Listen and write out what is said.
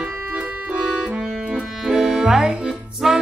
The writing's on.